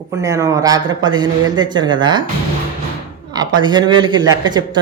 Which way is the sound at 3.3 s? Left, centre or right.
Centre.